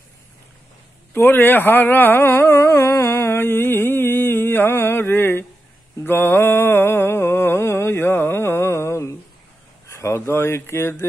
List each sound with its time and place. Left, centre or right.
1.1 s a sound: left
6.0 s mantra: left
9.8 s speech: left